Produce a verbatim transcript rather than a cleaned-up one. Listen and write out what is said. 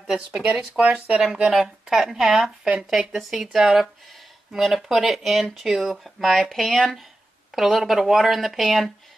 The spaghetti squash that I'm gonna cut in half and take the seeds out of, I'm gonna put it into my pan, put a little bit of water in the pan.